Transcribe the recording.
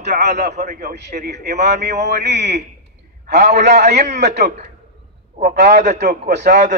تعالى فرجه الشريف، إمامي ووليي، هؤلاء أئمتك وقادتك وسادتك.